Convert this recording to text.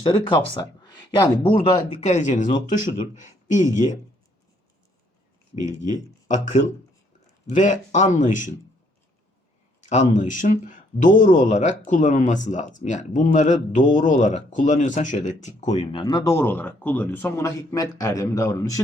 Kapsar. Yani burada dikkat edeceğiniz nokta şudur. Bilgi, akıl ve anlayışın doğru olarak kullanılması lazım. Yani bunları doğru olarak kullanıyorsan, şöyle tik koyayım yanına, doğru olarak kullanıyorsan buna hikmet erdemi davranışı.